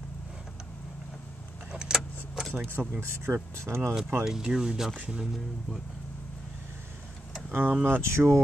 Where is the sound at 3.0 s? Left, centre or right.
Right.